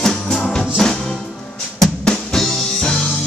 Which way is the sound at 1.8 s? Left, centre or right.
Centre.